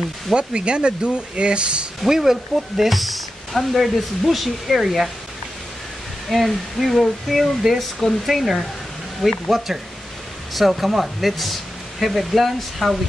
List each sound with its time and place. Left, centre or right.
0.3 s speech: right
2.0 s speech: centre
6.2 s speech: centre
10.5 s speech: centre